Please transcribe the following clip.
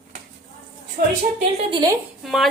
সরিষার তেলটা দিলে মাছ।